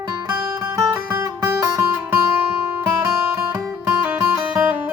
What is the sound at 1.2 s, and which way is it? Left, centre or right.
Music, right.